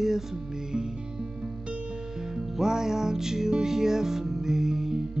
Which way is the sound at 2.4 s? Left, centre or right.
Centre.